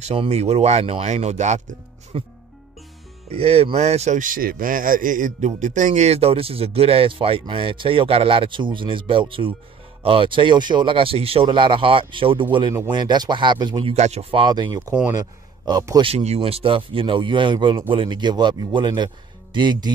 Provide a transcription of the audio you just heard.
On me. What do I know? I ain't no doctor. Yeah, man. So shit, man. The thing is, though, this is a good ass fight, man. Tello got a lot of tools in his belt too. Tello showed, like I said, he showed a lot of heart, showed the willing to win. That's what happens when you got your father in your corner, pushing you and stuff. You know, you ain't willing to give up. You're willing to dig deep.